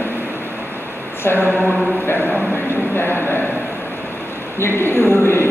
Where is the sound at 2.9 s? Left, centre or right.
Left.